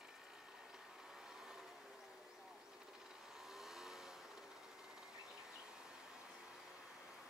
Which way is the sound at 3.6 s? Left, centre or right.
Centre.